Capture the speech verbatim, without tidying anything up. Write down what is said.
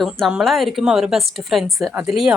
നമ്മളായിരിക്കും അവരുടെ best friends, അതിൽ.